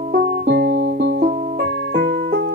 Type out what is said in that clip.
(no speech)